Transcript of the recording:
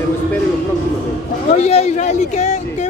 Pero espérenlo próximamente. Oye, Israel, ¿y qué